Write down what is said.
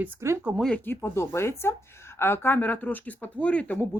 Скрин, кому який подобається. Камера трошки спотворює, тому буду.